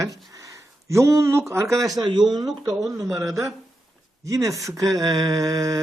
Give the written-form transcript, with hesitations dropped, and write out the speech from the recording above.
Yoğunluk arkadaşlar, yoğunluk da 10 numarada yine sıkı.